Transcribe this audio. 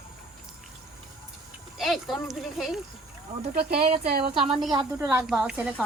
এই তনু দুটো খেয়ে ও দুটো খেয়ে গেছে, বলছে আমার দিকে আর দুটো রাখবা, ও ছেলে।